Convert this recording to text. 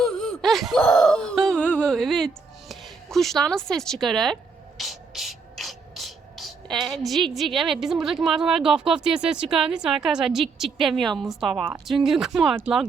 Evet. Kuşlar nasıl ses çıkarır? Cik cik. Evet, bizim buradaki martılar gaf gaf diye ses çıkardığı için arkadaşlar cik cik demiyor Mustafa. Çünkü martılar.